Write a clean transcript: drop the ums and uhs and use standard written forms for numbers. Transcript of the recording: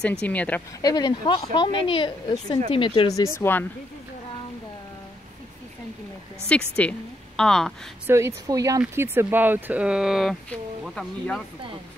Сантиметров. Evelyn, how many centimeters this one? This is around 60 centimeters. 60. Ah, so it's for young kids about Вот там не я, тут.